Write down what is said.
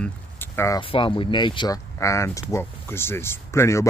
farm with nature, and well, because there's plenty of